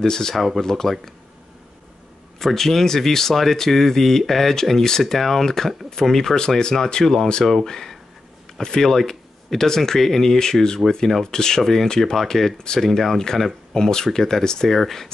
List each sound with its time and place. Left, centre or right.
0.0 s speech: centre
0.4 s speech: centre
2.3 s speech: centre
11.1 s speech: centre
11.3 s speech: centre
12.6 s speech: centre